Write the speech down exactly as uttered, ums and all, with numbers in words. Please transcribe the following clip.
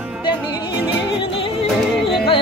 De ni, ni, ni.